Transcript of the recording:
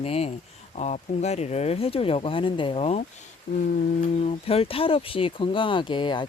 분갈이를 해주려고 하는데요. 별 탈 없이 건강하게.